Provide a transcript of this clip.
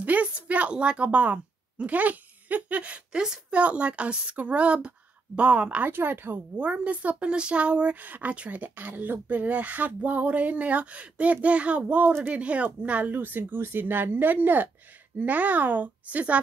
This felt like a bomb, okay? This felt like a scrub bomb. I tried to warm this up in the shower. I tried to add a little bit of that hot water in there. That hot water didn't help. Not loose and goosey, not nothing up. Now, since I